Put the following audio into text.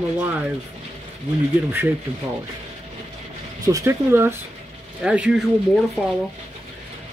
Alive when you get them shaped and polished. So stick with us. As usual, more to follow.